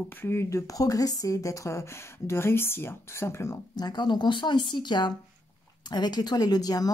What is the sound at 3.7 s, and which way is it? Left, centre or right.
Speech, left.